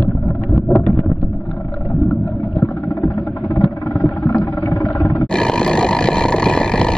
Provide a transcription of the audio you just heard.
(no speech)